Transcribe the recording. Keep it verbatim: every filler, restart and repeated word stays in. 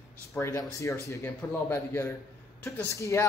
Sprayed that with C R C again, put it all back together. Took the ski out.